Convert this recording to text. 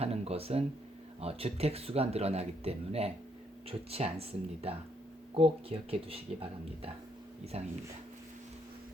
하는 것은 주택수가 늘어나기 때문에 좋지 않습니다. 꼭 기억해 두시기 바랍니다. 이상입니다.